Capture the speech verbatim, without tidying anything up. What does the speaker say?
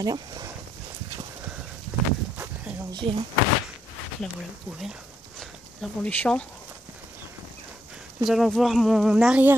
Allez. Allons-y. Hein. Là voilà, vous pouvez. Nous avons les champs. Nous allons voir mon arrière.